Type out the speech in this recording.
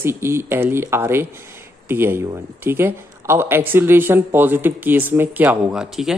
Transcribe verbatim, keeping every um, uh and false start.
C E L E R A T I O N, ठीक है। अब acceleration positive case में क्या होगा, ठीक है।